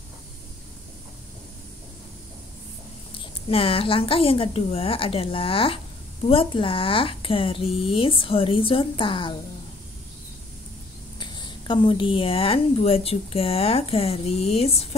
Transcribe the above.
Nah, langkah yang kedua adalah buatlah garis horizontal. Kemudian buat juga garis